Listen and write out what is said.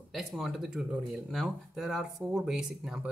Let's move on to the tutorial. Now there are four basic numbers.